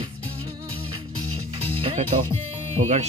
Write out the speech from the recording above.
Trochę to pogorsza.